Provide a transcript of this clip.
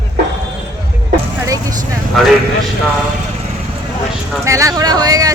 হরে কৃষ্ণ। হরে কৃষ্ণ কৃষ্ণ। মেলা ঘোরা হয়ে গেছে।